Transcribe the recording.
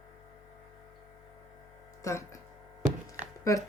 Так. Тепер.